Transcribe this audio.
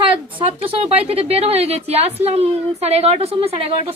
7টার সময় বাড়ি থেকে বের হয়ে গেছি, আসলাম 11:30টার সময়, 11:30টার।